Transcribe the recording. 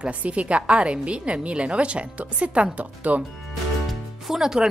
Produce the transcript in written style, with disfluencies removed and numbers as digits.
Classifica R&B nel 1978. Fu naturalmente